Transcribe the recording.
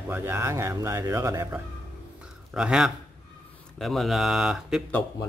Và giá ngày hôm nay thì rất là đẹp rồi. Rồi ha, để mình tiếp tục mình.